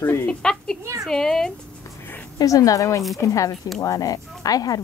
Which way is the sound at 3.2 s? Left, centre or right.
Left.